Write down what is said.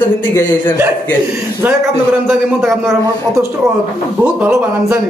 হিন্দি গাই। যাই হোক, আপনাদের আমি জানি মন থাকে আপনারা আমার অথচ বহুত ভালো পান, আমি জানি।